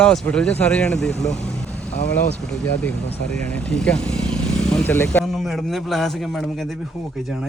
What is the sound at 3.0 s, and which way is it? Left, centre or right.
Speech, left.